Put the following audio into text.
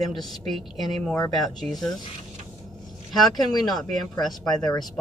Them to speak any more about Jesus? How can we not be impressed by their response?